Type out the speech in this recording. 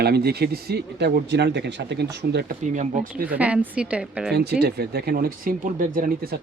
আমি দেখিয়ে দিচ্ছি, এটা অরিজিনাল। দেখেন সাথে কিন্তু সুন্দর একটা প্রিমিয়াম বক্স পেয়ে যাবেন, ফ্যান্সি টাইপের। ফ্যান্সি টাইপের। দেখেন অনেক সিম্পল ব্যাগ যারা নিতে চাচ্ছেন।